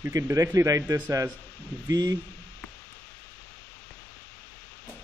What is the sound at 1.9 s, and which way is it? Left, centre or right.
Speech, right.